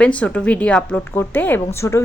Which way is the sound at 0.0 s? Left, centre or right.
Centre.